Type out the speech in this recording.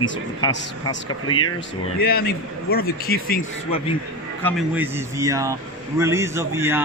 In sort of the past couple of years, or? Yeah, I mean, one of the key things we've been coming with is the release of the